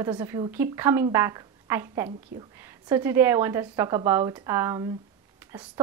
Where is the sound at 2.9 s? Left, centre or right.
Centre.